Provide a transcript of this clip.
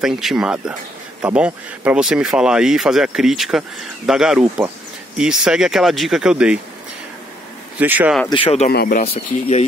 Intimada, tá bom? Pra você me falar aí e fazer a crítica da garupa. E segue aquela dica que eu dei. Deixa eu dar meu abraço aqui e aí.